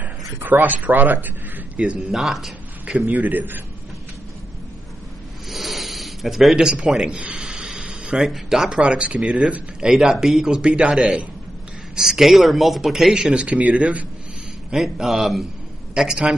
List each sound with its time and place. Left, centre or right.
0.0 s speech: right
1.8 s speech: centre
2.1 s speech: centre
3.1 s a man's voice: right
5.5 s a sound: centre
7.1 s speech: right
7.3 s a sound: centre
8.2 s speech: centre
9.9 s speech: centre
13.1 s speech: centre
14.7 s a man's voice: centre